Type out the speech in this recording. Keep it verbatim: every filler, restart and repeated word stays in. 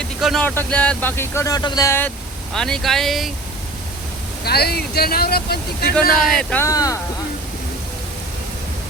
तिकडनं अटकले आहेत, बाकी इकडनं अटकले आहेत आणि काही काही जनावर पण तिकडनं आहेत. हा.